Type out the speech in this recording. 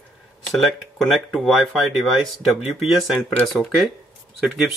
Select connect to Wi-Fi device WPS and press OK. So it gives